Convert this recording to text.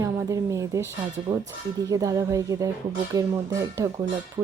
আমাদের মেয়েদের সাজগোজ। এদিকে দাদাভাইকে দেখো, বুকের মধ্যে একটা গোলাপ ফুল।